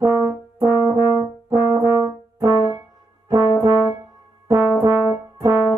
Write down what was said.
(no speech)